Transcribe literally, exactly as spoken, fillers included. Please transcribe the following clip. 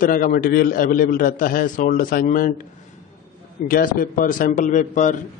तरह का material available रहता है। Solved assignment, guess paper, sample paper.